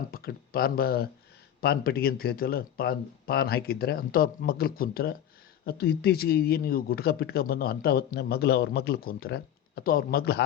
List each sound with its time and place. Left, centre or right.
0.1 s speech: left